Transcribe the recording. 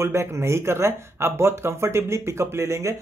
Back नहीं कर रहा है, आप बहुत कंफर्टेबली पिकअप ले लेंगे।